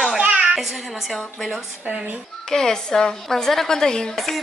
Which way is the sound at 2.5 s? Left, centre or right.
Centre.